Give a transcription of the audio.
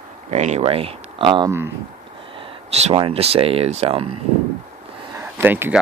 Anyway, just wanted to say is, thank you guys.